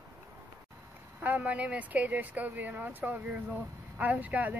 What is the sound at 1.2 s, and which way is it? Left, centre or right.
Speech, centre.